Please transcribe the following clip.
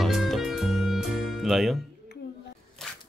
아, 이쁘다. Lion?